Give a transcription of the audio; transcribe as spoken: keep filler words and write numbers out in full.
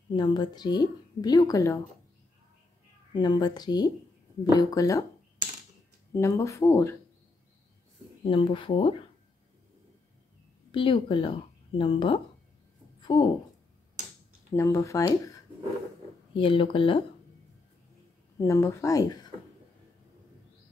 Number three, blue color. Number three, blue color. Number four. Number four, blue color. Number four. Number five, yellow color. Number five.